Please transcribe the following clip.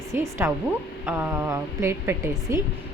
Stove plate పెట్టేసి.